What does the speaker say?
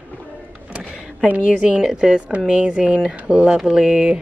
I'm using this amazing, lovely